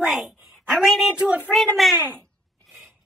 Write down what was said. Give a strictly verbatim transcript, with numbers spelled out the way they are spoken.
I ran into a friend of mine.